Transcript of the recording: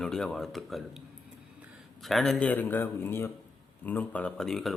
என்னுடைய வாழ்த்துக்கள். சேனல்லே இருங்க, இன்னும் பல பதிவுகள்.